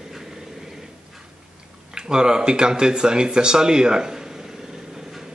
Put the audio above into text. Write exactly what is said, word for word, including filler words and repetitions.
Ora la piccantezza inizia a salire.